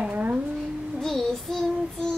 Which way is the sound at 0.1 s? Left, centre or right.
Right.